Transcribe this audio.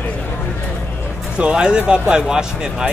So I live up by Washington Heights.